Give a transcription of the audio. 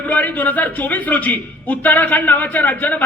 February 2024 रोजी उत्तराखंड नावाच्या राज्यानं.